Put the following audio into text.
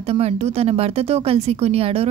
అంటూ తన భర్తతో కలిసి కొన్ని.